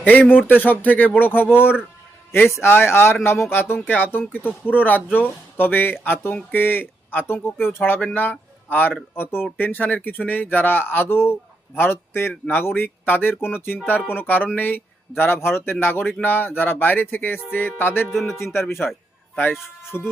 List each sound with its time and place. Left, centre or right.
0.0 s speech: left
18.1 s a man's voice: centre
18.6 s speech: left
19.9 s speech: left